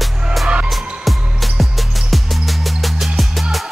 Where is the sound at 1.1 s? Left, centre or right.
Centre.